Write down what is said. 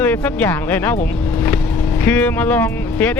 เลยสักอย่างเลยนะผม คือมาลอง test.